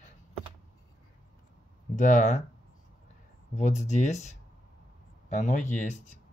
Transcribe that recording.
Да, вот здесь оно есть.